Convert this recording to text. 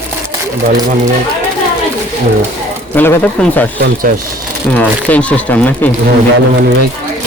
ভালো money bag. তাহলে কত? 50? 50। চেইন সিস্টেম নাকি? হ্যাঁ, ভালো মানি ব্যাগ।